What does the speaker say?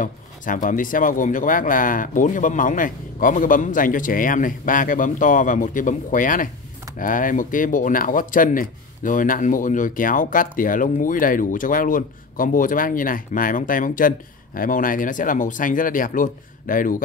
Sản phẩm thì sẽ bao gồm cho các bác là 4 cái bấm móng này, có một cái bấm dành cho trẻ em này, ba cái bấm to và một cái bấm khóe này. Đấy, một cái bộ nạo gót chân này, rồi nặn mụn, rồi kéo cắt tỉa lông mũi đầy đủ cho các bác luôn. Combo cho bác như này, mài móng tay móng chân. Đấy, màu này thì nó sẽ là màu xanh rất là đẹp luôn, đầy đủ.